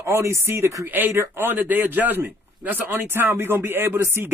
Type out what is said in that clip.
Only see the Creator on the Day of Judgment. That's the only time we're going to be able to see.